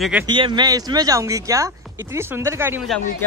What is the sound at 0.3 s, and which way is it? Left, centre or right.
Speech, centre.